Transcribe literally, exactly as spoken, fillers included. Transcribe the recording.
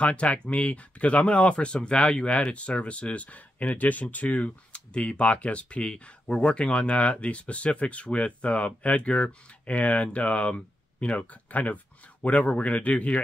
Contact me because I'm gonna offer some value-added services in addition to the B A C S P. We're working on that, the specifics with uh, Edgar and, um, you know, kind of whatever we're gonna do here.